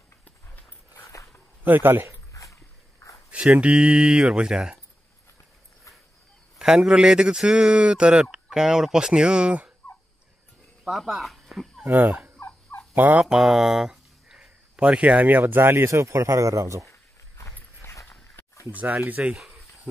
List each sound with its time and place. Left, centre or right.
1.0 s dog: left
1.6 s a man's voice: right
2.1 s dog: left
3.3 s speech: right
6.6 s speech: centre
10.9 s speech: centre
11.8 s speech: right
12.4 s turkey: left
12.9 s fowl: right
13.2 s speech: centre; by 16.8 s right
17.8 s a sound: left
18.8 s speech: right
19.3 s cricket: centre